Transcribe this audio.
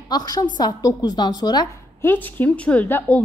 Axşam saat 9-dan sonra heç kim çöldə olmamalıdır.